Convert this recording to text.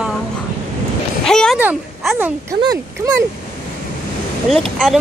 Hey Adam, Adam, come on, come on. Look, Adam.